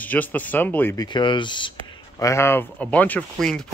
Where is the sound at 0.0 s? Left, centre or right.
Centre.